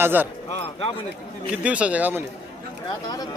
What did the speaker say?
हजार. किती दिवसाच्या का म्हणे?